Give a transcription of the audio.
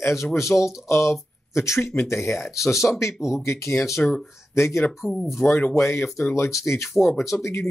as a result of the treatment they had. So some people who get cancer, they get approved right away if they're like stage 4, but something you